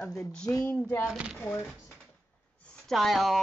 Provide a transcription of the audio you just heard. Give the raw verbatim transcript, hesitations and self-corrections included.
Of the Jean Davenport style.